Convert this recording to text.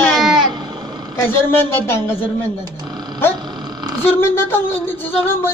Kak Surmen datang, Kak Surmen datang. Hah? Surmen datang di sana.